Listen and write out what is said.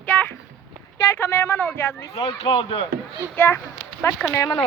Gel. Gel, kameraman olacağız biz. Güzel kaldı. Gel. Bak, kameraman.